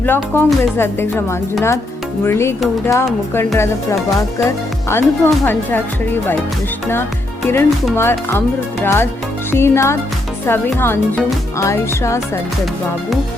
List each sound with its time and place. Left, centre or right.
0.0 s speech: centre
7.4 s speech: centre